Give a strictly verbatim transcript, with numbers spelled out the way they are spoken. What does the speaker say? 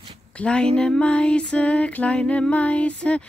Kleine Meise, kleine Meise.